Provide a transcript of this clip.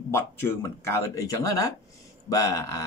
បត់ជើងមិនកើតអីចឹងណាបាទ។